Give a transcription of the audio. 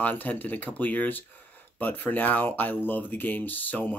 Content in a couple years, but for now, I love the game so much.